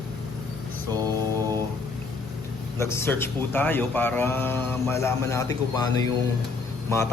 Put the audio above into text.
So, nag-search po tayo para malaman natin kung paano yung mga